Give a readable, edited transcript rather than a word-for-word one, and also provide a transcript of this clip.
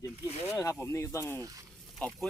เยี่ยมที่เด้อครับผมนี่ต้องขอบคุณ